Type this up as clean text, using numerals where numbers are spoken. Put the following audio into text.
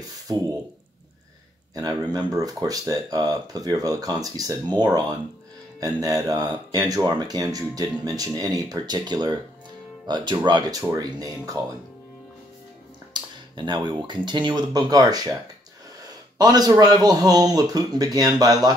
Fool. And I remember, of course, that Pavir Velikonski said moron, and that Andrew R. McAndrew didn't mention any particular derogatory name-calling. And now we will continue with Magarshak. On his arrival home, Laputin began by